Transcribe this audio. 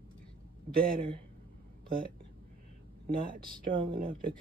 Better, but not strong enough to